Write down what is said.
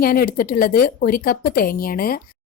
ഞാൻ എടുത്തിട്ടുള്ളത് 1 കപ്പ് തേങ്ങയാണ്.